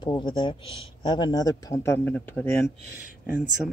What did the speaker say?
Over there. I have another pump I'm going to put in, and some.